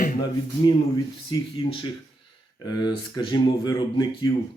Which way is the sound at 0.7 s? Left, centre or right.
Centre.